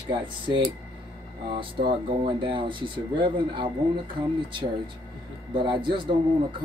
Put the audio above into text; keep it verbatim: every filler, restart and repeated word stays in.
Got sick, uh, start going down. She said, "Reverend, I want to come to church, but I just don't want to come.